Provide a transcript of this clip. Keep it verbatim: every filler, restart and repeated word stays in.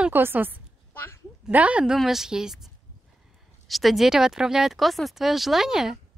Космос? Да. Да, думаешь, есть? Что дерево отправляет в космос твое желание?